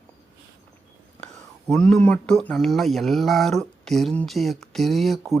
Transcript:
ஒன்று மட்டும் நல்லா எல்லாரும் தெரியக்கூடிய.